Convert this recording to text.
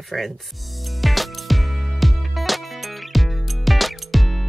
Friends.